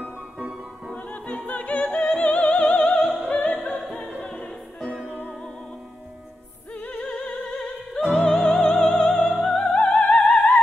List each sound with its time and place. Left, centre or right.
0.0 s music: centre
0.9 s opera: left
3.3 s opera: left
4.3 s music: centre
6.8 s opera: left